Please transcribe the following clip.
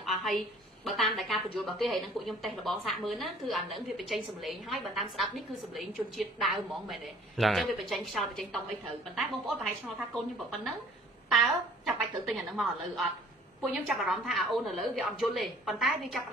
អស់ហើយបើតាមតែការពន្យល់របស់គេហើយនឹងពួកខ្ញុំតេស្តលបងសាកមើលណាគឺអានឹងវាបញ្ចេញសំឡេងហើយបើតាមស្ដាប់នេះគឺសំឡេងជនជាតិដើមហ្មងមែនទេអញ្ចឹងវាបញ្ចេញខ្យល់បញ្ចេញតុងអីត្រូវប៉ុន្តែបងប្អូនប្រហែលឆ្ងល់ថាកូនខ្ញុំប៉ុណ្ណឹងតើចាំបាច់ត្រូវទិញអាហ្នឹងមកឥឡូវអត់ពួកខ្ញុំចាប់អារម្មណ៍ថាអាអូនឥឡូវវាអត់យល់ទេប៉ុន្តែវាចាប់។